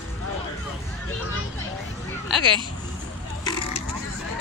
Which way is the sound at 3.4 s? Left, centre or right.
Centre.